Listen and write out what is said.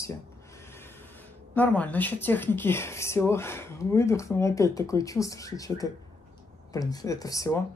Нормально. Насчет техники все. Выдохнул. Опять такое чувство, что что-то... Блин, это все.